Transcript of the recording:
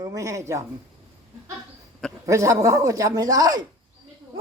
ไม่ให้จับ ไปจับเขาก็จับไม่ได้